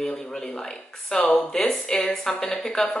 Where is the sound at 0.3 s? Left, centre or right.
Centre.